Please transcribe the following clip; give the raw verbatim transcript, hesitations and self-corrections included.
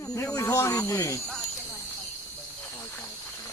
นี่อุ้ยท้องนี่นี่